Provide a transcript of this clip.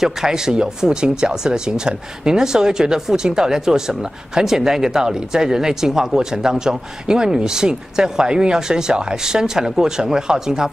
就开始有父亲角色的形成。你那时候会觉得父亲到底在做什么呢？很简单一个道理，在人类进化过程当中，因为女性在怀孕要生小孩，生产的过程会耗尽她。